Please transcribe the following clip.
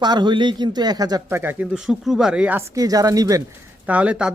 পার হইলেই কিন্তু 1000 টাকা। কিন্তু শুক্রবার এই আজকে যারা নিবেন তাহলে তাদের।